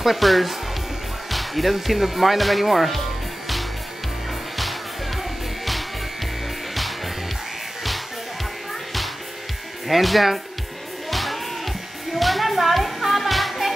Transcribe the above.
Clippers. He doesn't seem to mind them anymore. Hands down. You want a lollipop?